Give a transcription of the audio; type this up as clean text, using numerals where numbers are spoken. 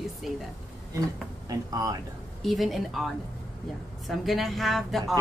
You say that. And odd. Even and odd. Yeah. So I'm gonna have the